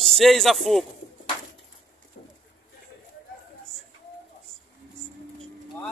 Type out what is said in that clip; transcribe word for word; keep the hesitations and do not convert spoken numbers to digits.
Seis a fogo.